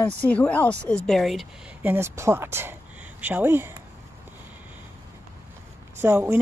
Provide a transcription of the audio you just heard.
And see who else is buried in this plot, shall we? So we